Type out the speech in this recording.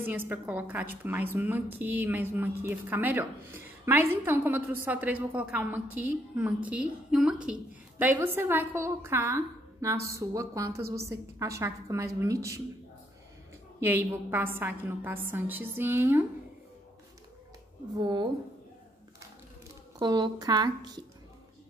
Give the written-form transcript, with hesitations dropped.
Pra colocar, tipo, mais uma aqui, mais uma aqui, ia ficar melhor. Mas então, como eu trouxe só três, vou colocar uma aqui, uma aqui e uma aqui. Daí, você vai colocar na sua quantas você achar que fica mais bonitinho. E aí, vou passar aqui no passantezinho. Vou colocar aqui.